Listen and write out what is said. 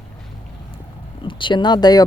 Чи треба.